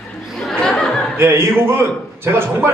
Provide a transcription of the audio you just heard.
예, 이 곡은 제가 정말.